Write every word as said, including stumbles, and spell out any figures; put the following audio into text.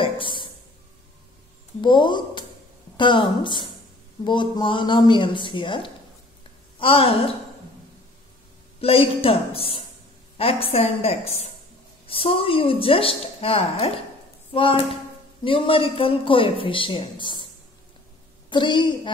X. Both terms, both monomials here are like terms, x and x. So you just add what? Numerical coefficients. three.